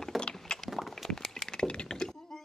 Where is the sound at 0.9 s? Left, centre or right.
Centre.